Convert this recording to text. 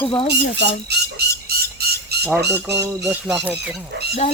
ભાવ ને ભાવ. ભાવ તો કહું 10 લાખ રૂપિયા. 10.